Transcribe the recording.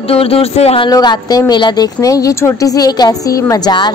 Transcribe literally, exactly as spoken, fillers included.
दूर दूर से यहाँ लोग आते हैं मेला देखने। ये छोटी सी एक ऐसी मजार।